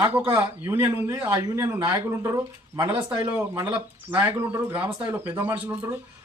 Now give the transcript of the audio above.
నాకు ఒక యూనియన్ ఉంది. ఆ యూనియన్ నాయకులు ఉంటారు, మండల స్థాయిలో మండల నాయకులు ఉంటారు, గ్రామ స్థాయిలో పెద్ద మనుషులు ఉంటారు.